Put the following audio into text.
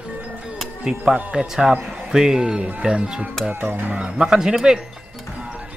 Dipakai cabe dan juga tomat. Makan sini, Pik.